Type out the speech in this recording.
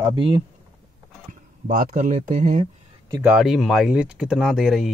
अभी बात कर लेते हैं कि गाड़ी माइलेज कितना दे रही।